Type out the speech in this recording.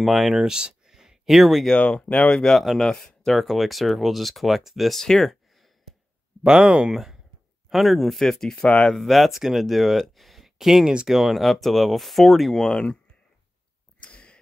Miners. Here we go. Now we've got enough Dark Elixir. We'll just collect this here. Boom. 155. That's going to do it. King is going up to level 41.